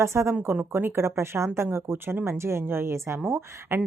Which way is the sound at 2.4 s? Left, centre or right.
Right.